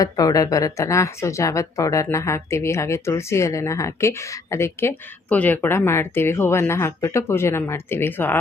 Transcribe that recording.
Powder ಬರುತ್ತಲ್ಲ, so ಜಾವತ್ ಪೌಡರ್ನ ಹಾಕ್ತೀವಿ. ಹಾಗೆ ತುಳಸಿ ಎಲೆನ ಹಾಕಿ ಅದಕ್ಕೆ ಪೂಜೆ ಕೂಡ ಮಾಡ್ತೀವಿ. ಹೂವನ್ನು ಹಾಕಿಬಿಟ್ಟು ಪೂಜೆನ ಮಾಡ್ತೀವಿ. ಸೊ ಆ.